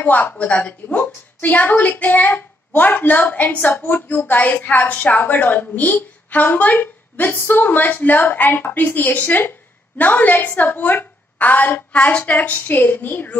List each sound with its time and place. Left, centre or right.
0.0 s a woman's voice: left